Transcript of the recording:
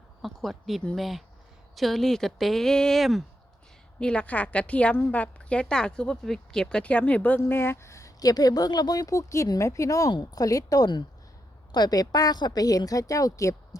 มาขวดดินแม่ เชอร์รี่ก็เต็ม นี่ล่ะค่ะ กระเทียมแบบยายตาคือว่าไปเก็บกระเทียมให้เบิ่งแหน่ เก็บให้เบิ่งแล้วบ่มีผู้กินแหมพี่น้อง ข้อยลิตน ข้อยไปป่า ข้อยไปเห็นเขาเจ้าเก็บ